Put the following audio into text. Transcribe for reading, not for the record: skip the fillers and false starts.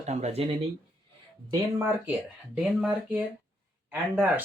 আমরা জেনে নিই। ডেনমার্কের অ্যান্ডার্স।